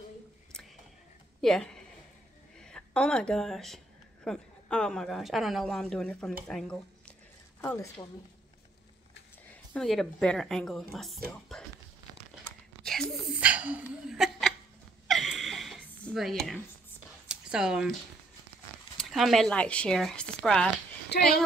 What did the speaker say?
Yeah. Oh my gosh. Oh my gosh. I don't know why I'm doing it from this angle. Hold this for me. Let me get a better angle of myself. Yes. But yeah. So comment, like, share, subscribe. And